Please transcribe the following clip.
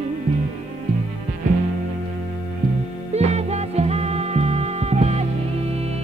Life has.